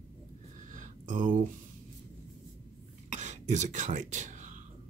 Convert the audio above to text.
O is a kite.